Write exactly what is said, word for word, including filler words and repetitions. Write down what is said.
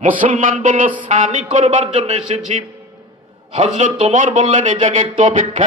মুসলমান বলল, সানি করবার জন্য এসেছি। হযরত ওমর বললেন, এই জায়গায় একটু অপেক্ষা।